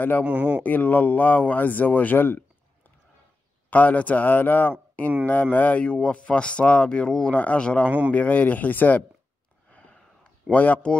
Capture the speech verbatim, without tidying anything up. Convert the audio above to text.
يعلمه إلا الله عز وجل. قال تعالى: إنما يوفى الصابرون أجرهم بغير حساب. ويقول.